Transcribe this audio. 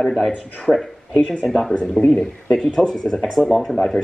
Diets trick patients and doctors into believing that ketosis is an excellent long-term dietary